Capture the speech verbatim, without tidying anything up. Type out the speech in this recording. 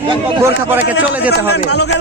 বোরখাপাড়াকে চলে যেতে হবে।